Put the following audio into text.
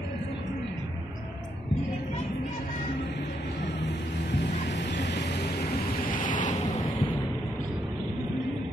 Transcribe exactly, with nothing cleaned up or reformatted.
(no speech)